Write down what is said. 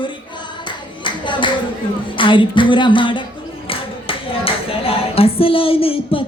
അരിപ്പൂര മടക്കും. അസലായി.